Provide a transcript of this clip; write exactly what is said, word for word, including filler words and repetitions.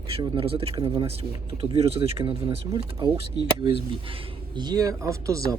Ще одна розеточка на дванадцять вольт. Тобто дві розеточки на дванадцять вольт, A U X і U S B. Є автозапуск.